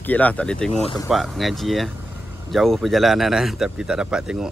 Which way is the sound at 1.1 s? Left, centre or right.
Centre.